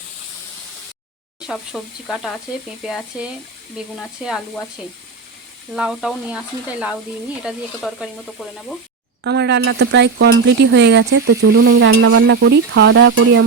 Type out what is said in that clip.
সব সবজি কাটা আছে, পেঁপে আছে, বেগুন আছে, আলু আছে। লাউটাও নিয়ে আসিনি, তাই লাউ দিইনি। এটা দিয়ে একটু তরকারি মতো করে নেব। আমার রান্না তো প্রায় কমপ্লিটই হয়ে গেছে। তো চলুন আমি রান্না বান্না করি, খাওয়া দাওয়া করি।